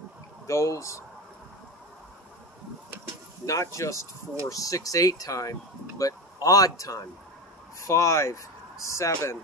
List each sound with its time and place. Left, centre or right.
0.5 s speech: left
3.4 s speech: left
4.5 s speech: left
7.8 s speech: left